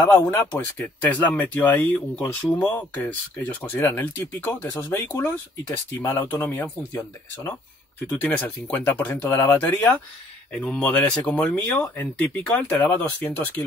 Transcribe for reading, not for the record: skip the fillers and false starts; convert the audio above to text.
Daba una, pues que Tesla metió ahí un consumo que ellos consideran el típico de esos vehículos y te estima la autonomía en función de eso, ¿no? Si tú tienes el 50% de la batería, en un Model S como el mío, en Typical te daba 200 km.